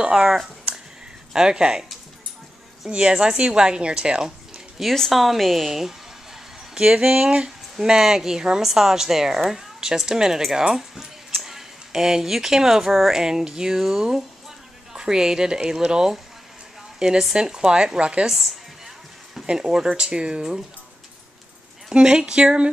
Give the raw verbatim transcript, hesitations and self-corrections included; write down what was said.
Are okay. Yes, I see you wagging your tail. You saw me giving Maggie her massage there just a minute ago. And you came over and you created a little innocent, quiet ruckus in order to make your